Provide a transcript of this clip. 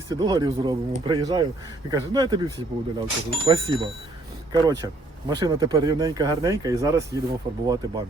$200 зробимо. Приїжджаю, він каже: "Ну я тобі всі поудаляв". Кажу: "Спасибо". Коротше, машина тепер рівненька, гарненька, і зараз їдемо фарбувати бампер.